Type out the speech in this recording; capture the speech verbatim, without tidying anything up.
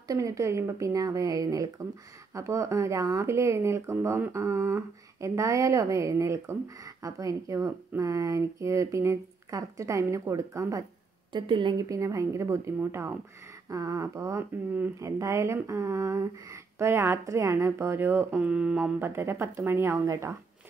പത്ത് മിനിറ്റ് കഴിയുമ്പോൾ പിന്നെ അവൻ എഴുന്നേൽക്കും. അപ്പോൾ രാവിലെ എഴുന്നേൽക്കുമ്പം എന്തായാലും അവൻ എഴുന്നേൽക്കും. അപ്പോൾ എനിക്ക് എനിക്ക് പിന്നെ കറക്റ്റ് ടൈമിന് കൊടുക്കാൻ പറ്റത്തില്ലെങ്കിൽ പിന്നെ ഭയങ്കര ബുദ്ധിമുട്ടാവും. അപ്പോൾ എന്തായാലും ഇപ്പോൾ രാത്രിയാണ്, ഇപ്പോൾ ഒരു ഒമ്പതര പത്ത് മണിയാവും കേട്ടോ.